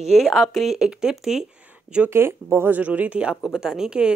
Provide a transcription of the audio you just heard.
ये आपके लिए एक टिप थी जो कि बहुत ज़रूरी थी आपको बतानी कि।